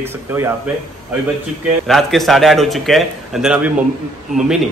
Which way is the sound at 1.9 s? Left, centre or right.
Centre.